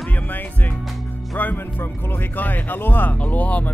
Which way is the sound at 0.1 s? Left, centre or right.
Left.